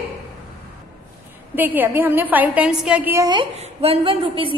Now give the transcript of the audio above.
देखिए अभी हमने 5 टाइम्स क्या किया है, 1 1 रुपीज।